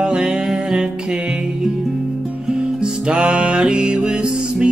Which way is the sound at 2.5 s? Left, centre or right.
Centre.